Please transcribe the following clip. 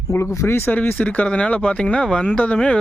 உங்களுக்கு free service இருக்கிறதுனால பார்த்தீங்கன்னா வந்ததுமே.